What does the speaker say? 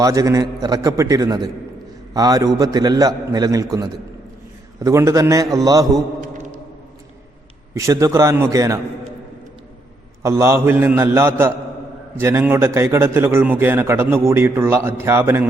പ്രവാചകന് ഇറക്കപ്പെട്ടിരുന്നത് ആ രൂപത്തിലല്ല നിലനിൽക്കുന്നത്. അതുകൊണ്ട് തന്നെ അള്ളാഹു വിശുദ്ധ ഖുർആൻ മുഖേന അള്ളാഹുവിൽ നിന്നല്ലാത്ത ജനങ്ങളുടെ കൈകടത്തലുകൾ മുഖേന കടന്നുകൂടിയിട്ടുള്ള അധ്യാപനങ്ങൾ.